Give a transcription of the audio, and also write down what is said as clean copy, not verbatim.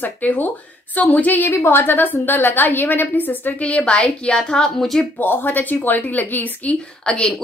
सकते हो। सो मुझे ये भी बहुत ज्यादा सुंदर लगा। ये मैंने अपनी सिस्टर के लिए बाय किया था, मुझे बहुत अच्छी क्वालिटी लगी इसकी। अगेन।